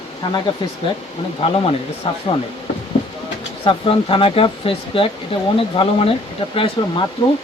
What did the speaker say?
Thanaka face pack অনেক ভালো মানের, এটা সাফরানের, সাফরান thanaka face pack, এটা অনেক ভালো মানের। এটা প্রাইস পড়বে মাত্র